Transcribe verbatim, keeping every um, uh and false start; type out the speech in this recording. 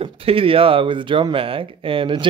P D R with a drum mag and a